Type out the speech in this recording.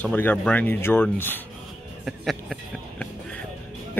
Somebody got brand new Jordans.